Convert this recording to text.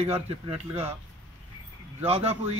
గారు చెప్పినట్లుగా దాదాపు.